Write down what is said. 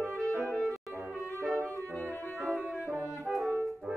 (no speech)